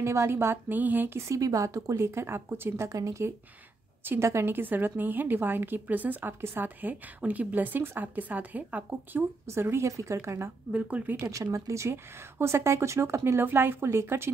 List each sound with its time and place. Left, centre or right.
0.0 s a woman's voice: right
1.2 s speech: right
2.9 s speech: right
4.0 s a woman's voice: right
9.5 s speech: right
10.7 s a woman's voice: centre
11.1 s speech: right